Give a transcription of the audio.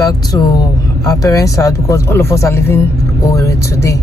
Back to our parents' house because all of us are leaving Owerri today.